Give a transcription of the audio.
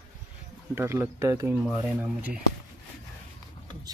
डर लगता है कहीं मारे ना मुझे। तो।